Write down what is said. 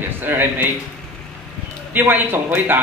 12 MA。另外一种回答。